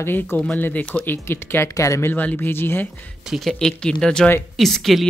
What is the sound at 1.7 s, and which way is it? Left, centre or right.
Speech, left.